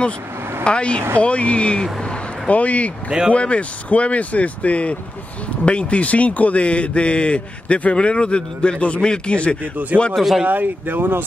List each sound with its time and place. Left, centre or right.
0.7 s a man's voice: left
1.8 s a sound: centre
2.5 s a man's voice: left
10.1 s speech: centre
10.4 s speech: right